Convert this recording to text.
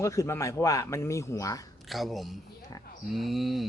ก็ขึ้นมาใหม่เพราะว่ามันมีหัว ครับผม อืม